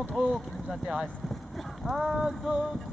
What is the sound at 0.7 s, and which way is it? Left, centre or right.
Speech, centre.